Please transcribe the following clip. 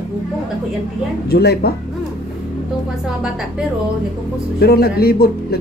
Bupong dako yan tiyan. July pa? Ito pa sa mga bata pero nikukus. Pero naglibot.